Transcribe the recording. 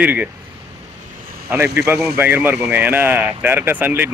இருக்கு. ஆனால் இப்படி பார்க்கும்போது பயங்கரமாக இருக்குங்க. ஏன்னா டேரெக்டாக சன்லைட்.